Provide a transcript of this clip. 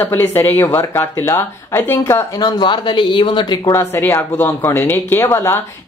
ಅಲ್ಲಿ ಸರಿಯಾಗಿ ವರ್ಕ್ ಆಗ್ತಿಲ್ಲ. I think ಇನ್ನೊಂದು ವಾರದಲ್ಲಿ ಈ ಒಂದು ಟ್ರಿಕ್ ಕೂಡ ಸರಿ ಆಗ್ಬೋದು ಅನ್ಕೊಂಡಿದೀನಿ. ಕೇವಲ